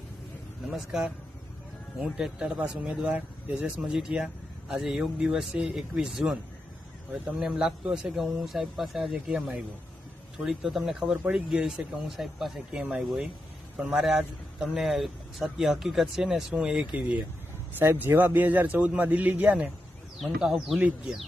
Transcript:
નમસ્કાર, હું TET TAT pass ઉમેદવાર તેજસ મજીઠિયા. આજે યોગ દિવસ છે, 21 જૂન. હવે તમને એમ લાગતું હશે કે હું સાહેબ પાસે આજે કેમ આવ્યો. થોડીક તો તમને ખબર પડી જ ગઈ હશે કે હું સાહેબ પાસે કેમ આવ્યો એ. પણ મારે આજ તમને સત્ય હકીકત છે ને શું એ કેવી છે. સાહેબ જેવા 2014માં દિલ્હી ગયા ને, મને તો હું ભૂલી જ ગયા.